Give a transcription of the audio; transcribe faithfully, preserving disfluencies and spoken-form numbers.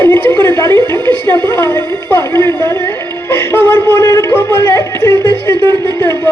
নিচু করে দাঁড়িয়ে থাকিস না ভাই, পারবি না রে। আমার বোনের কপালে এক চিলতে সিঁদুর দিতে।